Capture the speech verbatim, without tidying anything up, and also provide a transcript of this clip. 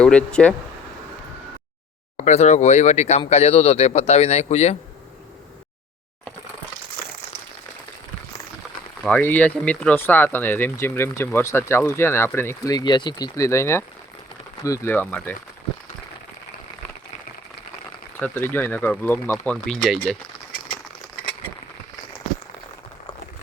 એવડે જ છે. આપણે થોડોક વહીવટી કામકાજ હતું તો તે પતાવી નાખ્યું છે. વાગી ગયા છે મિત્રો સાત અને રીમઝીમ રીમઝીમ વરસાદ ચાલુ છે અને આપણે નીકળી ગયા છીએ ખીચડી લઈને દૂધ લેવા માટે. છત્રી જોઈ, નકર બ્લોગમાં ફોન ભીંજાઈ જાય.